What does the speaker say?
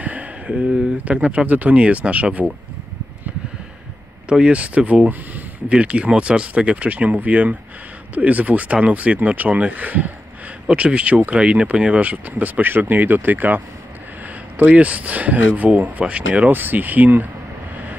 Tak naprawdę to nie jest nasza W. To jest W wielkich mocarstw, tak jak wcześniej mówiłem. To jest W Stanów Zjednoczonych. Oczywiście Ukrainy, ponieważ bezpośrednio jej dotyka. To jest W właśnie Rosji, Chin.